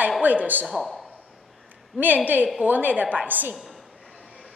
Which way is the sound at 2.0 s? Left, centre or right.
Right.